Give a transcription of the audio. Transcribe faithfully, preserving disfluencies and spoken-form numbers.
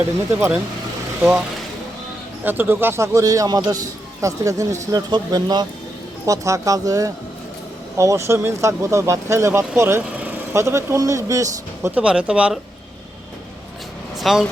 নিতে পারেন। তো এতটুকু আশা করি আমাদের কাছ থেকে জিনিস ছিলে ঠকবেন না, কথা কাজে অবশ্যই মিল থাকবো। তবে ভাত খাইলে ভাত পরে হয়তো একটু উনিশ বিশ হতে পারে, তবে আর সাউন্ড।